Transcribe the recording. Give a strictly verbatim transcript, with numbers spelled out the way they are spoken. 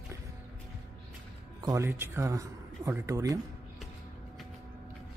College का auditorium.